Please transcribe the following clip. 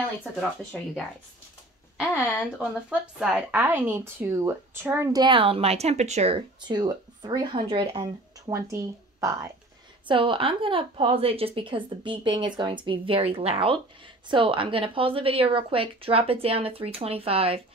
I only took it off to show you guys. And on the flip side, I need to turn down my temperature to 325. So I'm going to pause it just because the beeping is going to be very loud. So I'm going to pause the video real quick, drop it down to 325.